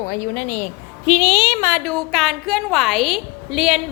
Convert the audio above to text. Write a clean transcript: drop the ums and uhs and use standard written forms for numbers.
งอายุนั่นเอง ทีนี้มาดูการเคลื่อนไหวเรียน